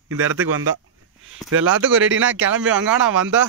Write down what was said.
இந்த இடத்துக்கு வந்தா. இது எல்லாத்துக்கும் ரெடினா கிளம்பி வாங்க. ஆனால் வந்தால்.